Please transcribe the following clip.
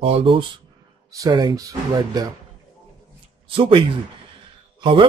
All those settings right there. Super easy. However,